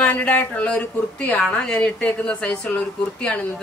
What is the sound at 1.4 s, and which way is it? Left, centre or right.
A woman's voice, centre.